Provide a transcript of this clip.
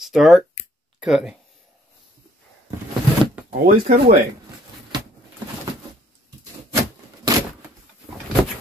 Start cutting. Always cut away.